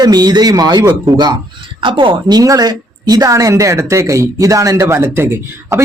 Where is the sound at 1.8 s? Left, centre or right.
Right.